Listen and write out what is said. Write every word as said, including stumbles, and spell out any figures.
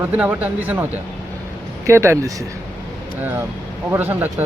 দিন আবার টাইম দিছে নয়টা। কে টাইম দিছে? Operation doctor.